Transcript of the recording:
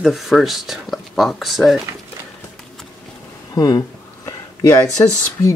The first like box set. Yeah, it says Speed.